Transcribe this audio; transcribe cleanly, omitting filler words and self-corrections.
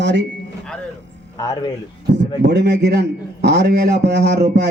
6,000. బొడిమె కిరణ్ 6,016 రూపాయలు.